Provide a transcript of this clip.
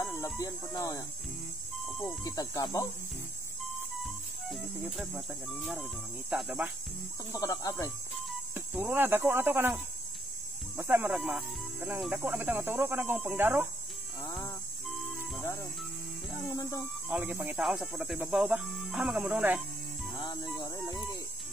Ano labian po na ya. Opo kita kabaw. Sige sige pre, batang kanina ra nangita to ba? Tumto kadak pre. Turo na dako na to kanang basta maragma kanang dako na bitang turo kanang kung pangdaro. Ah, madaro. Ya ang man to. Oh, lagi pangitaon sa pud nato ibabaw ba? Ah, magamudong dai. Ah, may gore lagi kay.